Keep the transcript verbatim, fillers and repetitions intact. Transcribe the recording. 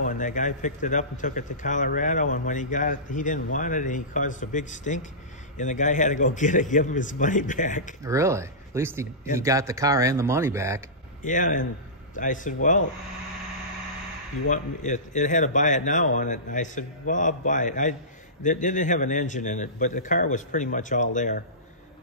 And that guy picked it up and took it to Colorado, and when he got it, he didn't want it, and he caused a big stink, and the guy had to go get it, give him his money back. Really? At least he, he got the car and the money back. Yeah, and I said, well, you want me, it, it had a buy it now on it. And I said, well, I'll buy it. I it didn't have an engine in it, but the car was pretty much all there.